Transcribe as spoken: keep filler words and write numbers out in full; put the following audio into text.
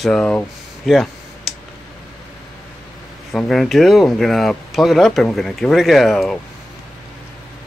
So, yeah. What I'm gonna do, I'm gonna plug it up and I'm gonna give it a go.